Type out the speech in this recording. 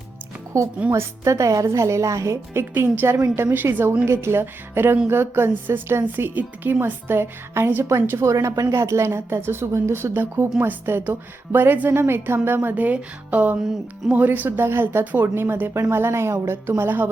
खूप मस्त तयार झालेला आहे. एक 3-4 मिनटं मी शिजवून घेतलं. रंग, कन्सिस्टन्सी इतकी मस्त आहे आणि जे पंचफोरण आपण घातलं आहे ना, त्याचा सुगंधसुद्धा खूप मस्त येतो. बरेच जण मेथांब्यामध्ये मोहरीसुद्धा घालतात फोडणीमध्ये, पण मला नाही आवडत. तुम्हाला हवं.